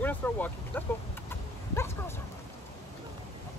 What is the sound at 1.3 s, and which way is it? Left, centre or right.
Dog, centre.